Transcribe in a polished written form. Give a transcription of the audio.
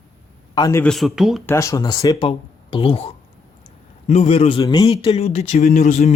А не висоту те, що насипав плуг. Ну ви розумієте, люди, чи ви не розумієте?